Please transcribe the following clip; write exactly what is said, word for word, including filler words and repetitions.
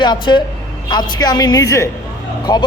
আছে। আজকে আমি নিজে খবর।